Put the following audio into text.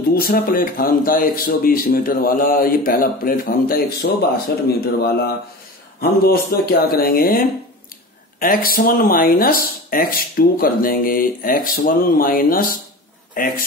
दूसरा प्लेटफॉर्म था 120 मीटर वाला, ये पहला प्लेटफॉर्म था 162 मीटर वाला। हम दोस्तों क्या करेंगे, x1 minus x2 कर देंगे, x1 minus x।